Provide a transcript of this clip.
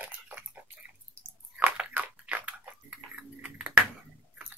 (no speech)